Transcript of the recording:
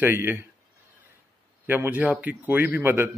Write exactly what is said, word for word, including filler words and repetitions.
चाहिए या मुझे आपकी कोई भी मदद।